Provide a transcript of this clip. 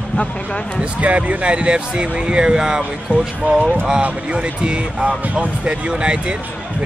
Okay, go ahead. This Caribbean United FC, we're here with Coach Mo, with Unity, with Homestead United.